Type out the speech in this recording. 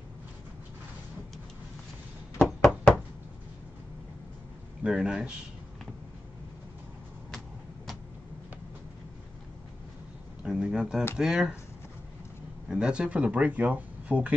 Very nice. And they got that there. And that's it for the break, y'all. Full case.